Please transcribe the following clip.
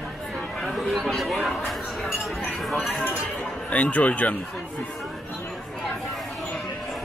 Enjoy canım.